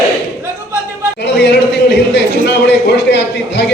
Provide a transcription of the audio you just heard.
ಕಳೆದ 2 ತಿಂಗಳ ಹಿಂದೆ ಚುನಾವಣೆ ಘೋಷಣೆ ಆಗ್ತಿದ್ದ ಹಾಗೆ.